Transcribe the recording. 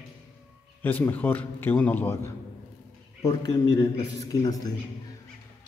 Es mejor que uno lo haga, porque miren las esquinas de